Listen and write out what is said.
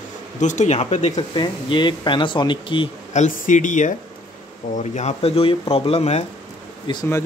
दोस्तों यहाँ पे देख सकते हैं ये एक पैनासोनिक की LCD है और यहाँ पे जो ये प्रॉब्लम है इसमें।